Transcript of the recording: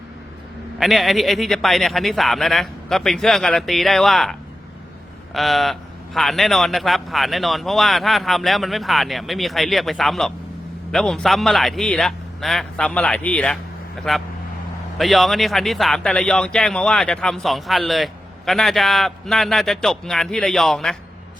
อันเนี้ยไอ้ที่จะไปเนี่ยคันที่สามแล้วนะก็เป็นเครื่องการันตีได้ว่า ผ่านแน่นอนนะครับ ผ่านแน่นอน เพราะว่าถ้าทำแล้วมันไม่ผ่านเนี่ย ไม่มีใครเรียกไปซ้ำหรอก แล้วผมซ้ำมาหลายที่แล้วนะซ้ำมาหลายที่แล้วนะครับ ระยองอันนี้คันที่สามแต่ระยองแจ้งมาว่าจะทำสองคันเลย ก็น่าจะจบงานที่ระยองนะ